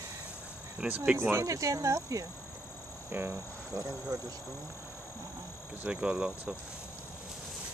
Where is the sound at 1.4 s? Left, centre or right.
Right.